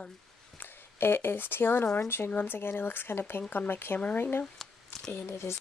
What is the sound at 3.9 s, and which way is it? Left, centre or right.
Speech, left.